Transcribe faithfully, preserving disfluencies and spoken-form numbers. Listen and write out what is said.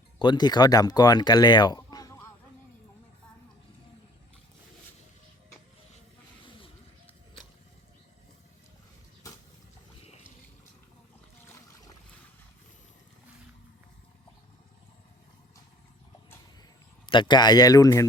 คนที่เขาดำก่อนกันแล้ว ตะกร้ายายรุ่นเห็น